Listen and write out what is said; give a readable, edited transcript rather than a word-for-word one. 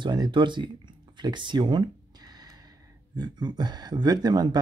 Also eine Dorsiflexion. Würde man